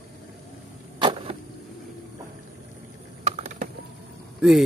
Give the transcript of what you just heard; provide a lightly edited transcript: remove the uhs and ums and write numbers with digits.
Wih.